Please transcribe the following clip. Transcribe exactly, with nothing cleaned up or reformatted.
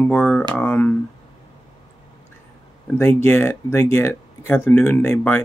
Where um they get they get Kathryn Newton, they bite.